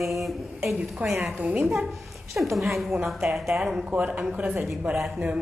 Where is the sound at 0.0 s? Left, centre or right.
Centre.